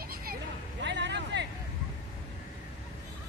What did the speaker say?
आराम से।